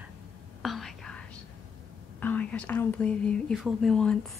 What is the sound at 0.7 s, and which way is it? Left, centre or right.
Whispering, left.